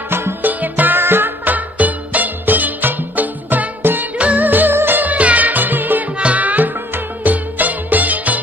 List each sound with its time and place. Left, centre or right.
0.1 s music: right
0.5 s music: right
5.1 s music: right
6.1 s music: right